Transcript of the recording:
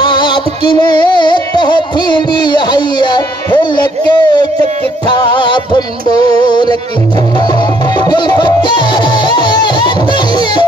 کیویں تہ تھیندی ہئی، ہل کیچ کتھاں بھنبھور کتھاں۔ زلف چہرے تے۔